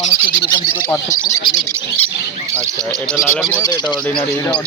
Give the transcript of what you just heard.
হচ্ছে দুরকম দুটো পার্থক্য, ঠিক আছে? আচ্ছা, এটা লালের মধ্যে, এটা অর্ডিনারি। এটা।